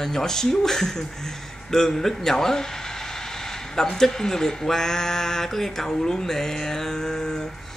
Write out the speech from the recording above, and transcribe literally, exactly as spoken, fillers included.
Nhỏ xíu. Đường rất nhỏ, đậm chất của người Việt. Qua có cái cầu luôn nè.